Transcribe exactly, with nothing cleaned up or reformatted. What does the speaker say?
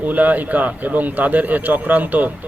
উলাইকা, এবং তাদের এ চক্রান্ত।